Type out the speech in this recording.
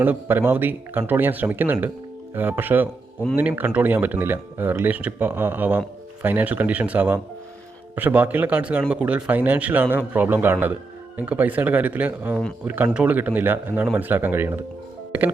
നിങ്ങൾ പരമാവധി കൺട്രോൾ ചെയ്യാൻ ശ്രമിക്കുന്നുണ്ട്, പക്ഷേ ഒന്നിനെയും കൺട്രോൾ ചെയ്യാൻ പറ്റുന്നില്ല. റിലേഷൻഷിപ്പ് ആവാം, ഫൈനാൻഷ്യൽ കണ്ടീഷൻസ് ആവാം. പക്ഷേ ബാക്കിയുള്ള കാർഡ്സ് കാണുമ്പോൾ കൂടുതൽ ഫൈനാൻഷ്യലാണ് പ്രോബ്ലം കാണുന്നത്. നിങ്ങൾക്ക് പൈസയുടെ കാര്യത്തിൽ ഒരു കൺട്രോൾ കിട്ടുന്നില്ല എന്നാണ് മനസ്സിലാക്കാൻ കഴിയുന്നത്. സെക്കൻഡ്.